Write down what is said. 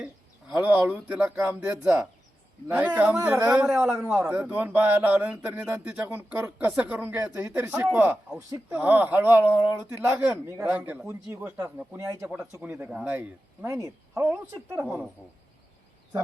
हळूहळू तिला काम देत जा. नाही काम दिलं कामाला यावं लागेल वावरात. तर दोन बाया लावल्यानंतर निदान तिच्याकडून कसं करून घ्यायचं हे तरी शिकवा. अहो, शिकतं. हा, हळूहळू हळूहळू ती लागन मी काय सांगतो, रांकेला. कोणची गोष्ट असणार, कुणी आईच्या पोटात शिकून येतं का? नाही. नाही नेत. हळूहळू शिकतं ना माणूस. हो. हो.